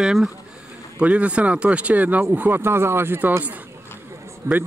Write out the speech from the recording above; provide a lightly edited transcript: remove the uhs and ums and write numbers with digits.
Podívejte se na to ještě jednou, úchvatná záležitost. Bejt.